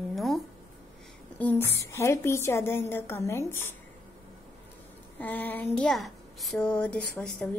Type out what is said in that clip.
Know. Means help each other in the comments. And yeah, so this was the